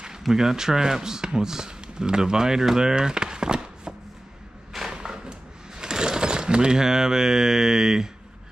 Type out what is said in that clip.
We got traps. What's the divider there? We have a